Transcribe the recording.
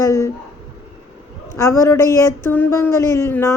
அவருடைய துன்பங்களில்.